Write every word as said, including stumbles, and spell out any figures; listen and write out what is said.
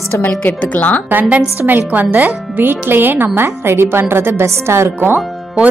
Milk எடுத்துக்கலாம். Condensed milk வந்து வீட்லயே நம்ம ரெடி பண்றது பெஸ்டா இருக்கும்.